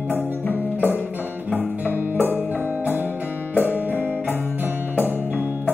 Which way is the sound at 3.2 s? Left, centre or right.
Left.